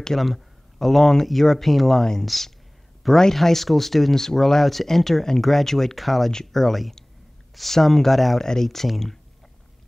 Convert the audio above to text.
Curriculum along European lines. Bright high school students were allowed to enter and graduate college early. Some got out at 18.